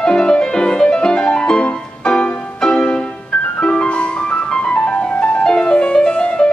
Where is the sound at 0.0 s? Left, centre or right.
Centre.